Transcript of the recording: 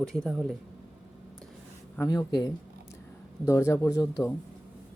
উঠি তাহলে? আমি ওকে দরজা পর্যন্ত।